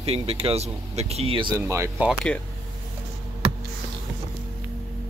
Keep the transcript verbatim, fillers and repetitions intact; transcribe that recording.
Because the key is in my pocket.